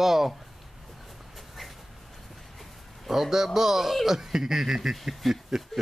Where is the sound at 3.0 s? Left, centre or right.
Centre.